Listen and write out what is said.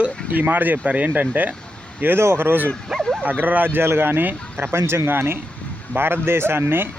ఈ మాట చెప్పారు. ఏంటంటే ఏదో ఒకరోజు అగ్రరాజ్యాలు కానీ ప్రపంచం కానీ భారతదేశాన్ని.